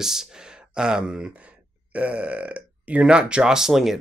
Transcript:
You're not jostling it.